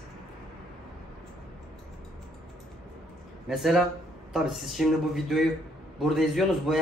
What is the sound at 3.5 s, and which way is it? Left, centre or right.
A man's voice, centre.